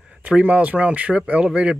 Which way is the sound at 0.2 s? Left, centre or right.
Right.